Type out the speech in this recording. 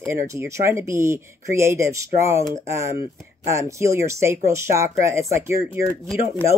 energy. You're trying to be creative, strong, heal your sacral chakra. It's like you don't know.